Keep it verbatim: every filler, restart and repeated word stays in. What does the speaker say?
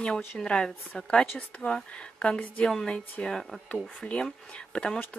Мне очень нравится качество, как сделаны эти туфли, потому что